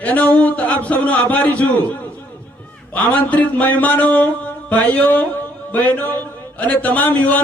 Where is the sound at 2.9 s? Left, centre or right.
Left.